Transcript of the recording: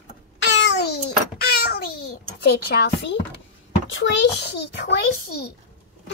Allie, Allie, said Chelsea. Tracy, Tracy.